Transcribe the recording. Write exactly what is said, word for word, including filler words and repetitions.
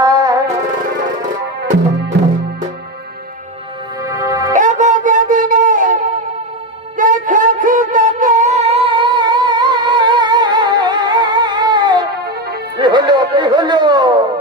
এগো যেদিনে দেখেছি তোকে। কি হলো, কি হলো?